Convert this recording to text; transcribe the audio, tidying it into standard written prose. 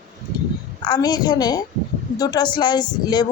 আমি এখানে দুটো স্লাইস লেবু।